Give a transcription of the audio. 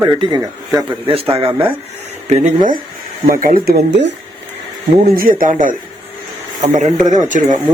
வெட்டிக்கோங்க, paper waste ஆகாமல். இப்போ என்றைக்குமே நம்ம கழுத்து வந்து 3 இன்ச்சியை தாண்டாது, நம்ம 2.5 தான் வச்சுருக்கோம்.